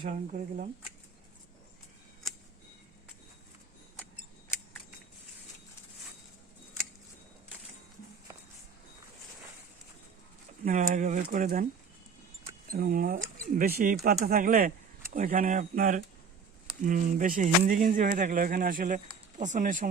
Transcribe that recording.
স্মরণ করে দিলাম। আপনারা এভাবে করে দেন। এবং বেশি পাতা থাকলে ওইখানে আপনার বেশি হিন্দি গিঞ্জি হয়ে থাকলে ওইখানে আসলে পচনের সময়।